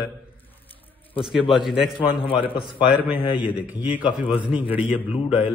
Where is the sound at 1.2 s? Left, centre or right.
Centre.